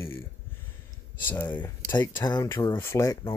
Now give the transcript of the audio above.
So take time to reflect on.